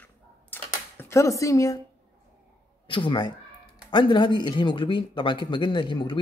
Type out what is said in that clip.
الثلاسيميا شوفوا معي، عندنا هذه الهيموجلوبين، طبعا كيف ما قلنا الهيموجلوبين.